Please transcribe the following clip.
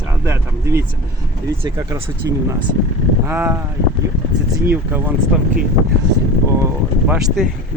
А де там? Дивіться, дивіться, яка красотінь у нас. А, це Цинівка, вон ставки. О, бачите,